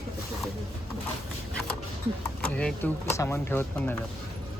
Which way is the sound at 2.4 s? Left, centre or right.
Centre.